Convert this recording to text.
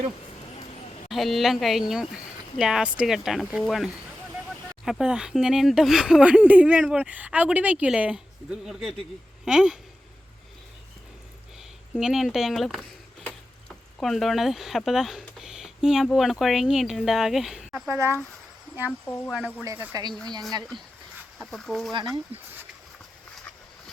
എല്ലാം കഴിഞ്ഞു, ലാസ്റ്റ് കെട്ടാണ്, പോവാണ്. അപ്പോൾ ഇങ്ങനെയുണ്ട് വണ്ടി വേണം പോണ. ആ കൂടി വയ്ക്കൂലേ? ഇങ്ങനെയുണ്ട് ഞങ്ങൾ കൊണ്ടുപോണത്. അപ്പോൾ ദാ ഇനി ഞാൻ പോവാണ്, കുഴങ്ങിയിട്ടുണ്ട് ആകെ. അപ്പോൾ അതാ ഞാൻ പോവാണ്, കുളിയൊക്കെ കഴിഞ്ഞു ഞങ്ങൾ. അപ്പോൾ പോവാണ്.